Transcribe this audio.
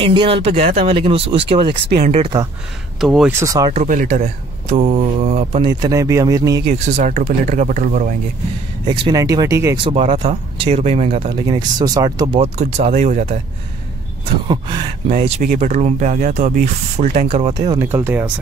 Indian oil पे गया था मैं, लेकिन उसके बाद XP 100 था, तो वो 160 रुपये लीटर है। तो अपन इतने भी अमीर नहीं है कि 160 रुपये लीटर का पेट्रोल भरवाएंगे। XP 95 ठीक है, 112 था, 6 रुपये ही महंगा था, लेकिन 160 तो बहुत कुछ ज़्यादा ही हो जाता है। तो मैं HP के पेट्रोल पंप पे आ गया, तो अभी फुल टैंक करवाते हैं और निकलते हैं यहाँ से।